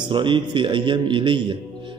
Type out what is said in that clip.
إسرائيل في أيام إيليا.